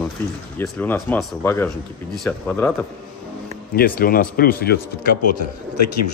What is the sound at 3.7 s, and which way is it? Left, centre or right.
Speech, left.